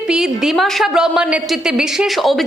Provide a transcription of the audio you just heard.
P দিমাসা ব্রহ্মার নেতৃত্বে বিশেষ অভিযান।